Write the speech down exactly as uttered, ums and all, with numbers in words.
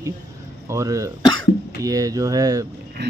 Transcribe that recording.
और ये जो है।